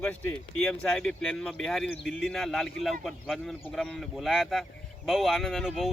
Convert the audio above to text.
ઓગસ્ટે પીએમ સાહેબે પ્લેનમાં બેહારીને દિલ્હીના લાલ કિલ્લા ઉપર ધ્વજવંદન પ્રોગ્રામ અમને બોલાયા હતા. બહુ આનંદ અનુભવ.